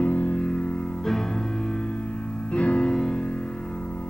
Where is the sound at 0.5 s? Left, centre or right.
Centre.